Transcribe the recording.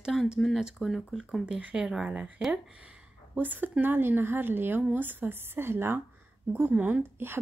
نتمنى تكونوا كلكم بخير وعلى خير. وصفتنا لنهار اليوم وصفة سهلة gourmande.